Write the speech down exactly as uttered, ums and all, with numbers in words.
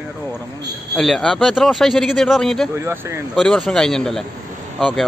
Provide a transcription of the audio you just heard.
ഓർമ്മ അല്ല. അപ്പോൾ എത്ര വർഷമായി ശരിക്കും തിയേറ്റർ ഇറങ്ങിയിട്ട്? ഒരു വർഷം. ഒരു വർഷം കഴിഞ്ഞിട്ടുണ്ടല്ലേ? ഓക്കെ.